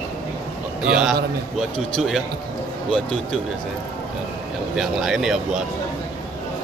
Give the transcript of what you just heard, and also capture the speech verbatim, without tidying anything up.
Ya, buat cucu ya, buat cucu biasanya. Yang, yang lain ya buat.